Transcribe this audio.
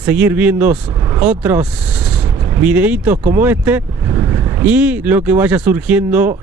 Seguir viendo otros videitos como este y lo que vaya surgiendo.